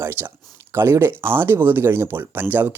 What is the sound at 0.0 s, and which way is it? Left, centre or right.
Speech, right.